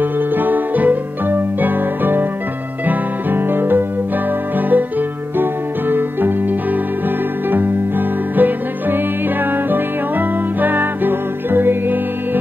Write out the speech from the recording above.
In the shade of the old apple tree.